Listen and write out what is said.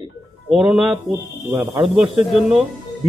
Corona ভারতবর্ষের জন্য।